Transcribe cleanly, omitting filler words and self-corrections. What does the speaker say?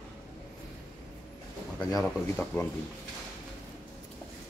Makanya rokok kita buang dulu.